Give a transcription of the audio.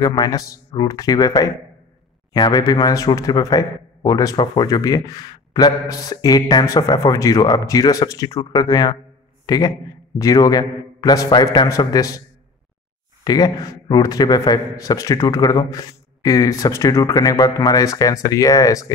गया -√3/5, यहाँ पे भी -√3/5 whole raised power 4 जो भी है, plus 8 times of f of 0। अब 0 सब्सटीट्यूट कर दो यहाँ, ठीक है, 0 हो गया, plus 5 times of this, ठीक है, √3/5 सब्सटीट्यूट कर दो। सब्सटीट्यूट करने के बाद तुम्हारा इसका आंसर ये है, इसका।